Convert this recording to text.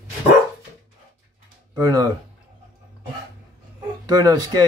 Bruno. Bruno scared.